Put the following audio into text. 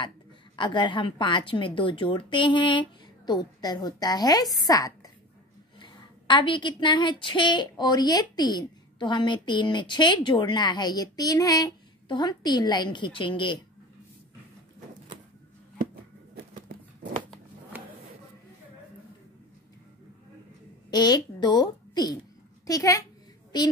अगर हम 5 में 2 जोड़ते हैं तो उत्तर होता है 7। अब ये कितना है? 6 और ये 3, तो हमें 3 में 6 जोड़ना है। ये 3 है तो हम 3 लाइन खींचेंगे। 1 2 3, ठीक है। 3।